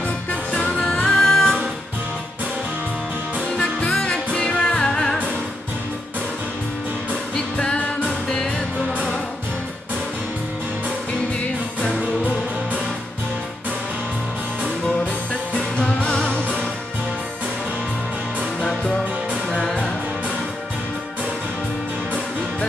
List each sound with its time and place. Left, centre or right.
0.3 s music: left
1.0 s music: centre
4.0 s music: centre
7.3 s music: centre
15.8 s music: centre
19.5 s music: centre